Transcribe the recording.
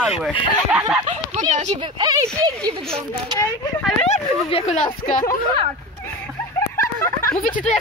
Ej, pięknie wygląda. Ale ładnie mówi jako laska. Tak. Mówicie to jak